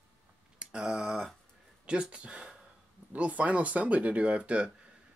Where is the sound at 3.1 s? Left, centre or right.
Right.